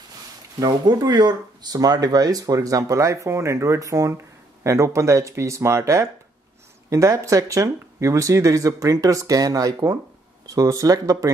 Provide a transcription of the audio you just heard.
Now go to your smart device, for example iPhone, Android phone, and open the HP Smart app. In the app section, you will see there is a printer scan icon. So select the